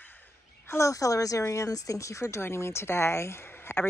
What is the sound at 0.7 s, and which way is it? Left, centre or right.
Speech, left.